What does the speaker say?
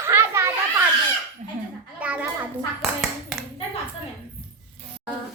Dada Padu, Dada Padu.